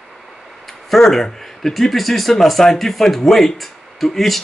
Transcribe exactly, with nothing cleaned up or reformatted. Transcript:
Further, the T P system assigns different weight to each.